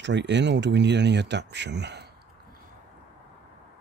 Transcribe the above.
Straight in, or do we need any adaptation?